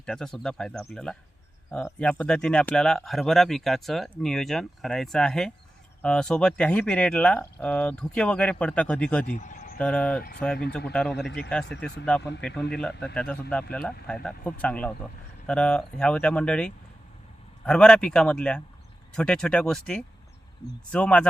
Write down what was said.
त्याचासुद्धा फायदा आपल्याला. या पद्धतीने आपल्याला हरभरा पिकाचं नियोजन करायचं आहे. सोबत त्याही पिरियडला धुके वगैरे पडतात कधी कधी, तर सोयाबीनचं कुटार वगैरे जे काय असते ते सुद्धा आपण पेटवून दिलं तर त्याचासुद्धा आपल्याला फायदा खूप चांगला होतो. तर ह्या होत्या मंडळी हरभरा पिकामधल्या छोट्या छोट्या गोष्टी. जो माझा.